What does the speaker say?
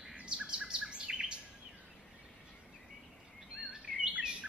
(no speech)